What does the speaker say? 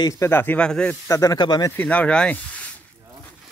Esse pedacinho vai fazer, tá dando acabamento final já, hein?